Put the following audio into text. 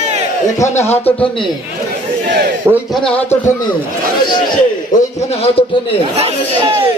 এখানে হাত ওঠেনি, ওইখানে হাত ওঠেনি, ওইখানে হাত ওঠেনি।